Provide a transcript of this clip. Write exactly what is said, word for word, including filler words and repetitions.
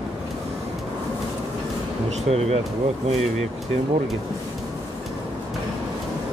Ну что, ребята, вот мы и в Екатеринбурге.